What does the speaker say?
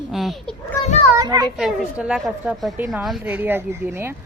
ನೋಡಿ ಫ್ರೆಂಡ್ಸ್, ಇಷ್ಟೆಲ್ಲ ಕಷ್ಟಪಟ್ಟು ನಾನು ರೆಡಿ ಆಗಿದ್ದೀನಿ.